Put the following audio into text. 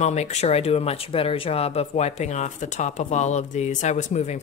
I'll make sure I do a much better job of wiping off the top of all of these. I was moving